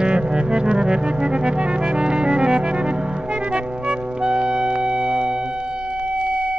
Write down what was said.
(no speech)